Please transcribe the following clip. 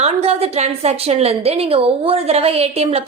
நான்காவது டிரான்சாக்ஷன்ல இருந்து நீங்க ஒவ்வொரு தடவை ஏடிஎம்ல